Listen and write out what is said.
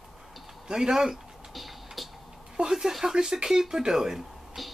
No, you don't. What the hell is the keeper doing?